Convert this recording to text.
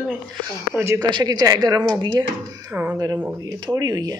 और जी उकाशा की चाय गर्म हो गई है। हाँ गर्म हो गई है, थोड़ी हुई है।